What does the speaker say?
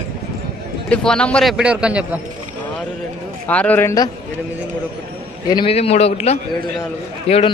ఇప్పుడు phone number ఎప్పుడు ఎవరికని చెప్తాం? 62 62 831 831 74 7.